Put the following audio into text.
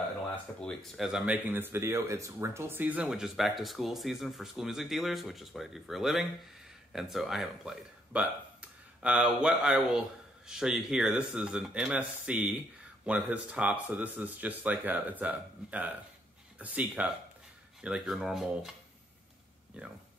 In the last couple of weeks. As I'm making this video, it's rental season, which is back to school season for school music dealers, which is what I do for a living. And so I haven't played. But what I will show you here, this is an MSC, one of his tops. So this is just like a C cup. You're like your normal, you know,